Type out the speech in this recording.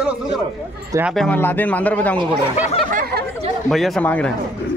तो यहाँ पे हमारे लादेन मांदर बजाऊंगा बोल रहे हैं, भैया से मांग रहे हैं।